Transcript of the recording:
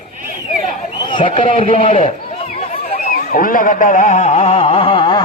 சக்கரவர்த்தி மாடு உள்ள கட்டாத.